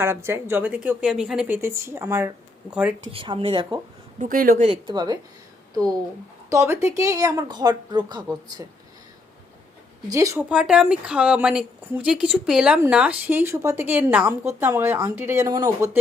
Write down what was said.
খারাপ যায়। যবে থেকে ওকে আমি এখানে পেতেছি, আমার ঘরের ঠিক সামনে দেখো, ঢুকেই লোকে দেখতে পাবে। তো তবে থেকে এ আমার ঘর রক্ষা করছে। যে সোফাটা আমি মানে খুঁজে কিছু পেলাম না, সেই সোফা থেকে এর নাম করতে আমার আংটিটা যেন মনে ওপর থেকে।